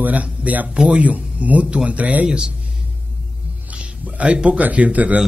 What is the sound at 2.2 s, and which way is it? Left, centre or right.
Speech, centre.